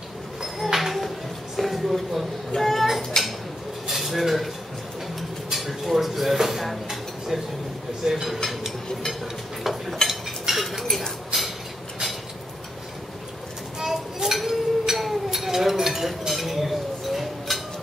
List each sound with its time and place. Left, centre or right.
0.6 s a sound: centre
3.1 s dishes: left
3.8 s dishes: centre
5.5 s dishes: centre
8.0 s speech: centre
9.6 s dishes: centre
10.0 s cutlery: centre
10.5 s cutlery: centre
13.7 s a sound: centre